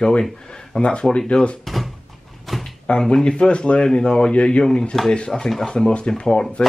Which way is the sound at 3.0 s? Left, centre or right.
Centre.